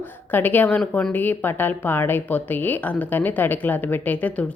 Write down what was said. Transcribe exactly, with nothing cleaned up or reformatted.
కడిగామనుకోండి పటాలు పాడైపోతాయి, అందుకని తడి క్లాత్ పెట్టి అయితే తుడుచు.